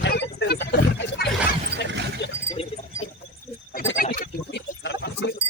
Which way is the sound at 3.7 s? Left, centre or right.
Left.